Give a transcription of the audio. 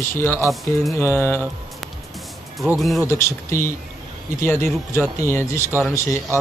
आपके रोग निरोधक शक्ति इत्यादि रुक जाती हैं, जिस कारण से।